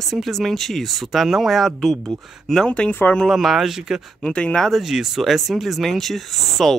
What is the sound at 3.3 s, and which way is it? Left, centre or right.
Speech, centre.